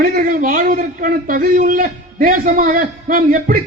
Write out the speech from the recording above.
மனிதர்கள் வாழ்வதற்கான தகுதியுள்ள தேசமாக நாம் எப்படி